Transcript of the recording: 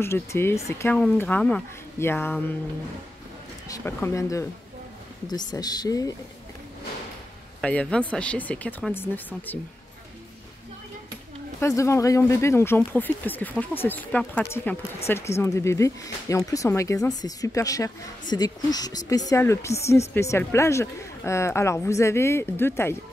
De thé, c'est 40 grammes. Il y a, je sais pas combien de sachets. Il y a 20 sachets, c'est 99 centimes. Je passe devant le rayon bébé, donc j'en profite parce que franchement c'est super pratique, hein, pour celles qui ont des bébés. Et en plus en magasin c'est super cher. C'est des couches spéciales piscine, spéciale plage. Alors vous avez deux tailles.